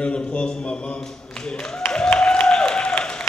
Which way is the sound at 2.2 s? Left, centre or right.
Centre.